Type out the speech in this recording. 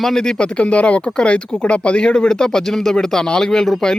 నిధి పథకం ద్వారా ఒక్కొక్క రైతుకు కూడా 17 విడత, 18వ విడత 4,000 రూపాయలు.